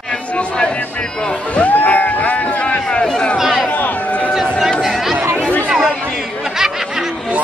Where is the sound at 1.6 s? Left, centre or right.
Left.